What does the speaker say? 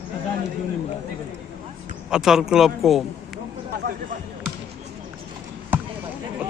Atharva club को।